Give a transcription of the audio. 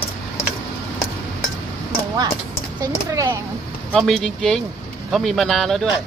หนูอ่ะเส้นแรง เขามีจริงๆเขามีมานานแล้วด้วย